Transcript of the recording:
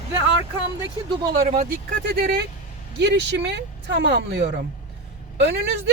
Ve arkamdaki dubalarıma dikkat ederek girişimi tamamlıyorum. Önünüzde